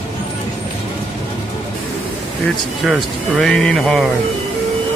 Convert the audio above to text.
It's just raining hard.